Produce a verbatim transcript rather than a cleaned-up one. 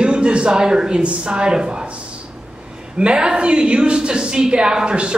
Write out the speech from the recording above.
New desire inside of us. Matthew used to seek after